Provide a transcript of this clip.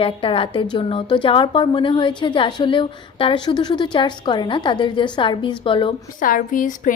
একটা রাতের জন্য। তো যাওয়ার পর মনে হয়েছে যে আসলেও তারা শুধু শুধু চার্জ করে না, তাদের যে সার্ভিস বলো, সার্ভিস।